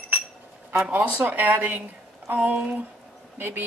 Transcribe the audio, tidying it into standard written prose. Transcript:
I'm also adding, oh, maybe